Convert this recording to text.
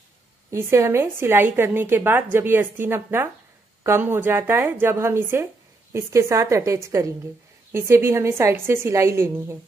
इसे हमें सिलाई करने के बाद जब ये आस्तीन अपना कम हो जाता है, जब हम इसे इसके साथ अटैच करेंगे। इसे भी हमें साइड से सिलाई लेनी है।